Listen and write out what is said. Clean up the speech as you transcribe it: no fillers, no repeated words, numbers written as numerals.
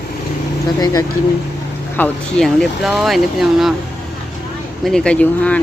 สาวแพนก็กินข้าวเที่ยงเรียบร้อยนะพี่น้องเนาะ มื้อนี้ก็อยู่ฮ้าน